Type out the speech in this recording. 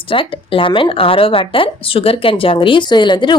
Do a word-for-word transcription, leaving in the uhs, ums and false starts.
Extract, lemon, R O water, sugar cane jaggery. So இதில் வந்துட்டு.